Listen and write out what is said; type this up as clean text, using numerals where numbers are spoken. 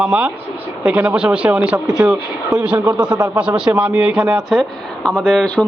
মামা এখানে বসে বসে উনি সব কিছু পরিবেশন করতেছে, তার পাশাপাশি মামিও এখানে আছে আমাদের।